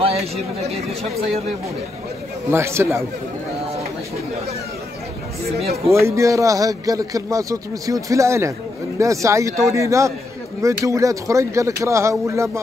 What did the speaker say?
يجي من اكادير شحال مصير ليموني. الله يحسن العون. ويني راه قال لك المازوت مزيود في العالم، الناس عيطوا لينا من دولات اخرين قال لك راه ولا.